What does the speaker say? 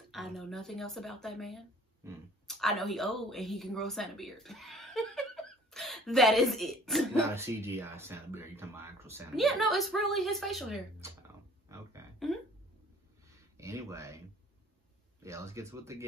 I know nothing else about that man. I know he old and he can grow a Santa beard. That is it. Not a CGI Santa beard. You talking about actual Santa beard? Yeah, no, it's really his facial hair. Oh, okay. Mm-hmm. Anyway, yeah, let's get to what the